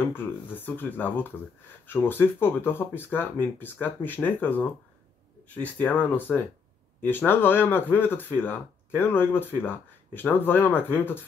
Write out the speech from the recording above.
זה סוג של התלהבות כזה, שהוא מוסיף פה בתוך הפסקה, מין פסקת משנה כזו, שהיא סטייה מהנושא. ישנם דברים המעכבים את התפילה, כן הוא נוהג בתפילה, ישנם דברים המעכבים את התפילה.